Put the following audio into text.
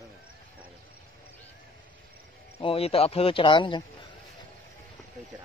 អូយទៅអត់ធ្វើច្រើនអញ្ចឹង។